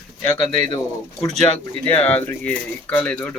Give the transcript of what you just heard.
ಯಾಕಂದ್ರೆ ಇದು ಕುರ್ಜ ಆಗ್ಬಿಟ್ಟಿದೆ, ಅದ್ರಿಗೆ ಇಕ್ಕಲ್ಲ ಇದು.